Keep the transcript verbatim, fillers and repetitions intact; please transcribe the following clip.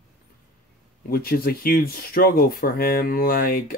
which is a huge struggle for him. Like,